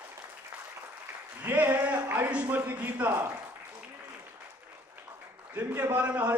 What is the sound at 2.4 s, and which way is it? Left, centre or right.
Speech, right.